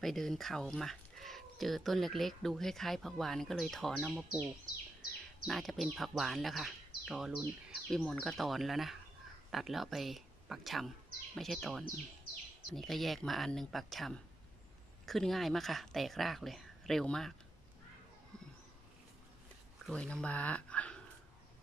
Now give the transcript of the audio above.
ไปเดินเขามา เจอต้นเล็กๆ ดูคล้ายๆผักหวานก็เลยถอนเอามาปลูก น่าจะเป็นผักหวานแล้วค่ะ รอลุ้นวิมลก็ตอนแล้วนะ ตัดแล้วไปปักชำไม่ใช่ตอน อันนี้ก็แยกมาอันหนึ่งปักชำขึ้นง่ายมากค่ะ แตกรากเลย เร็วมาก กล้วยน้ำว้า